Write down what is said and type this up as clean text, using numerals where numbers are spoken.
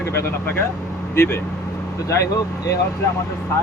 বেতন আপনাকে দিবে। তো যাই হোক, এ হচ্ছে আমাদের।